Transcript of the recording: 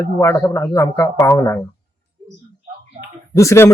वाट आसा, पूण अजून आमकां पावंक ना हांगा. दुसरें.